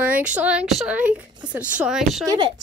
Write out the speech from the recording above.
Shake, shake, shake. I said shake, shake. Give it.